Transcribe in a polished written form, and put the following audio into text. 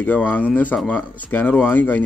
വാങ്ങുന്ന സ്കാനർ വാങ്ങിക്കഴിഞ്ഞാൽ.